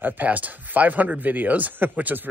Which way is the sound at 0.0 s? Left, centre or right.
Right.